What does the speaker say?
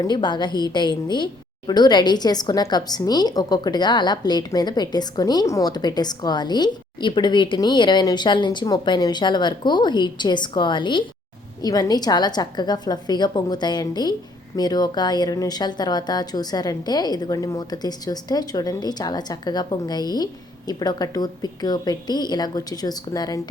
బాగా హీట్ అయింది. ఇప్పుడు రెడీ చేసుకున్న కప్స్ని ఒక్కొక్కటిగా అలా ప్లేట్ మీద పెట్టేసుకొని మూత పెట్టేసుకోవాలి. ఇప్పుడు వీటిని 20 నిమిషాల నుంచి 30 నిమిషాల వరకు హీట్ చేసుకోవాలి. ఇవన్నీ చాలా చక్కగా ఫ్లఫీగా పొంగుతాయండి. మీరు ఒక 20 నిమిషాల తర్వాత చూసారంటే, ఇదిగోండి మూత తీసి చూస్తే చూడండి చాలా చక్కగా పొంగాయి. ఇప్పుడు ఒక టూత్ పిక్ పెట్టి ఇలా గుచ్చి చూసుకున్నారంటే.